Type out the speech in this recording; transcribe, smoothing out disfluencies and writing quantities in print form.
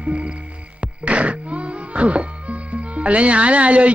അല്ല, ഞാൻ ആലോചിക്കും.